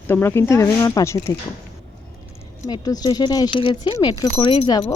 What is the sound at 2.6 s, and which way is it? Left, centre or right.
Speech, centre.